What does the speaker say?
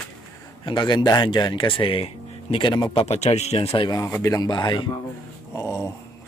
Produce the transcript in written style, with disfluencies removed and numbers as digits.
Ang kagandahan dyan kasi hindi ka na magpapacharge dyan sa ibang kabilang bahay. Tama ko. Oo.